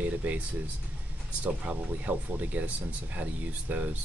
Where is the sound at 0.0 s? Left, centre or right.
Right.